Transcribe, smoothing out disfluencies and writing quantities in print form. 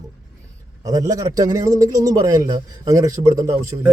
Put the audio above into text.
അതല്ല കറക്റ്റ് അങ്ങനെയാണെന്നുണ്ടെങ്കിൽ ഒന്നും പറയാനില്ല, അങ്ങനെ രക്ഷപ്പെടുത്തേണ്ട ആവശ്യമില്ല.